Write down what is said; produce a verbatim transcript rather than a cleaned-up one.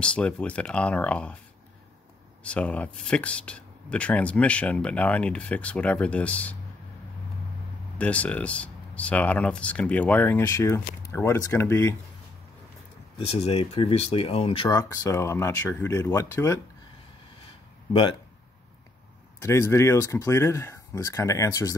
Slip with it on or off. So I've fixed the transmission, but now I need to fix whatever this, this is. So I don't know if this is gonna be a wiring issue or what it's gonna be. This is a previously owned truck, so I'm not sure who did what to it. But today's video is completed. This kinda answers